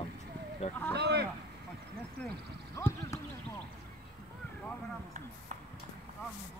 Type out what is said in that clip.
Jak chcesz.